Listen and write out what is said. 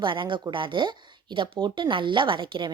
வதங்கக்கூடாது. இதை போட்டு நல்லா வதக்கிற.